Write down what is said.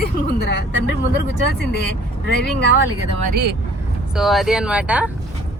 ముందర తండ్రి ముందర కూర్చోవాల్సిందే, డ్రైవింగ్ కావాలి కదా మరి. సో అదే అనమాట.